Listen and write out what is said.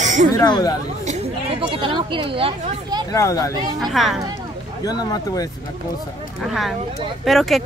Mira, Odalis. Sí, porque tenemos que ir a ayudar. Mira, Odalis. Ajá. Yo nomás te voy a decir una cosa. Ajá. Pero qué.